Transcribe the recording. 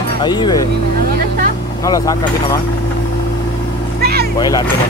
Ahí ve. ¿Dónde está? No la saca así nomás. Pues la.